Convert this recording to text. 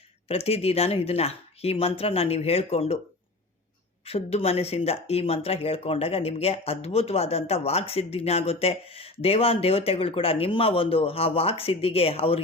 ಪ್ರತಿದಿನವೂ ಇದನ್ನು ಈ ಮಂತ್ರನ ನೀವು ಹೇಳ್ಕೊಂಡು ಶುದ್ಧ ಮನಸ್ಸಿಂದ ಈ ಮಂತ್ರ ಹೇಳ್ಕೊಂಡಾಗ ನಿಮಗೆ ಅದ್ಭುತವಾದಂಥ ವಾಕ್ಸಿದ್ಧಿನಾಗುತ್ತೆ. ದೇವಾನ್ ದೇವತೆಗಳು ಕೂಡ ನಿಮ್ಮ ಒಂದು ಆ ವಾಕ್ಸಿದ್ಧಿಗೆ ಅವರು.